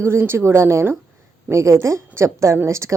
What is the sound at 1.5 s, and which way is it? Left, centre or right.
A woman's voice, right.